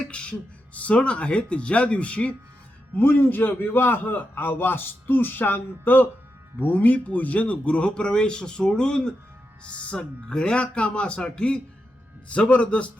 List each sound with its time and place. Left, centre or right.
0.1 s speech: left
2.9 s a man's voice: left